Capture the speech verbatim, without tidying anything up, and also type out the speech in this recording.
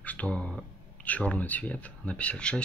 что черный цвет на пятьдесят шесть.